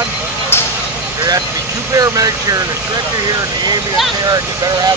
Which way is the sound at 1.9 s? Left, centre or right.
Right.